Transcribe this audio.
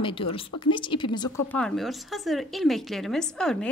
Ediyoruz. Bakın hiç ipimizi koparmıyoruz. Hazır ilmeklerimiz örmeye